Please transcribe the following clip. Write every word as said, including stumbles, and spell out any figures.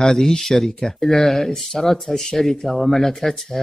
هذه الشركة. إذا اشترتها الشركة وملكتها.